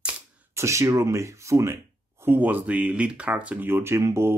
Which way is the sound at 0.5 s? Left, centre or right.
Right.